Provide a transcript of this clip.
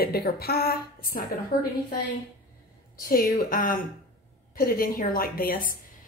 Bigger pie. It's not going to hurt anything to put it in here like this.